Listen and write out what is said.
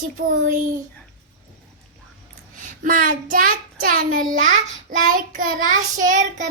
पोळी. माझ्या चॅनलला लाईक करा, शेअर करा.